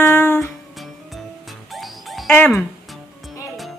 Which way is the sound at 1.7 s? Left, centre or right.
Centre.